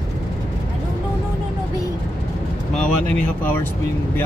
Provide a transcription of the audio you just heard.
No, no, no, no, no, babe. Mga 1.5 hours po yung biyahe.